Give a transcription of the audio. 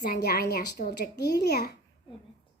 Zendaya aynı yaşta olacak değil ya. Evet.